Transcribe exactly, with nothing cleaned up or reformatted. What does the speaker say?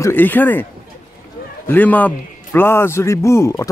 তো এইখানে lima plus রিবু।